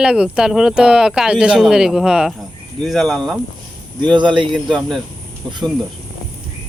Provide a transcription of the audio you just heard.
লাগুক, তারপরে তো কাজটা সুন্দর হইব। হ্যাঁ, দুই জাল আনলাম, দুই জালেই কিন্তু আপনার খুব সুন্দর।